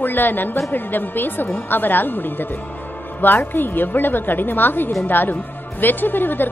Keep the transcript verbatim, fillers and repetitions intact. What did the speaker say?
உள்ள நண்பர்களிடம் பேசவும் அவரால் முடிந்தது. வாழ்க்கை எவ்வளவு கடினமாக இருந்தாலும் வெற்றி பெறுவதற்கு.